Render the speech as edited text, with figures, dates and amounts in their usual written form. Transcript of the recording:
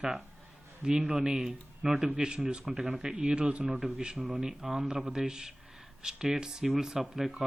దీనిలోని నోటిఫికేషన్ చూసుకుంటే కనుక ఈరోజు నోటిఫికేషన్లోని ఆంధ్రప్రదేశ్ state civil supply.